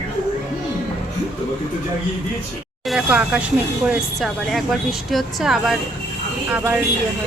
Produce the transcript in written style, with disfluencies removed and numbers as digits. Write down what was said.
দেখো আকাশ মেঘ করে এসছে, আবার একবার বৃষ্টি হচ্ছে, আবার আবার ইয়ে।